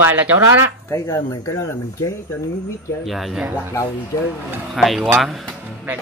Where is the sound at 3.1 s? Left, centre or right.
Centre.